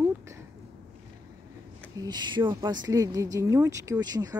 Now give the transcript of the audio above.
Еще последние денечки, очень хорошо.